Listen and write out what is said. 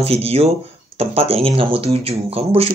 Video tempat yang ingin kamu tuju. Kamu bersyukur.